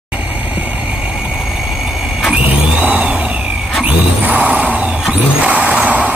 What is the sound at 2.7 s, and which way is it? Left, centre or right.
Vehicle, right.